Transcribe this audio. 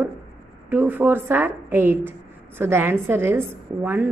2 4s are 8. So the answer is 1.